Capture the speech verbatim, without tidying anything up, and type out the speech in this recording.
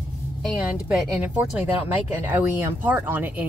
And but and unfortunately they don't make an O E M part on it anymore.